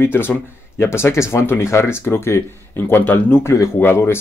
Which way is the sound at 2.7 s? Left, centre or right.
Left.